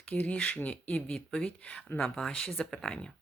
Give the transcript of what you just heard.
Рішення і відповідь на ваші запитання.